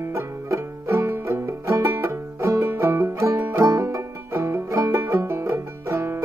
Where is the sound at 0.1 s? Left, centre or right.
Right.